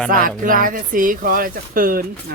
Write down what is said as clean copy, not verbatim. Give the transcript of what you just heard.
สาดคือลายแต่สีขออะไรจากผืน